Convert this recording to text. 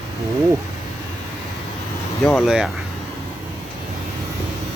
โอ้ ยอดเลยอ่ะ